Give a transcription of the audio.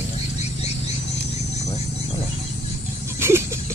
Mana?